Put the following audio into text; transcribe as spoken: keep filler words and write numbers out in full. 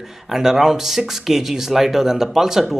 and around six kilograms lighter than the Pulsar two.